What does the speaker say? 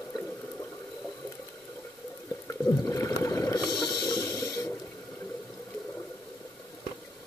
(no speech)